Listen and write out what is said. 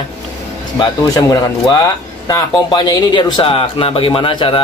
Es batu saya menggunakan dua. Nah, pompanya ini dia rusak. Nah, bagaimana cara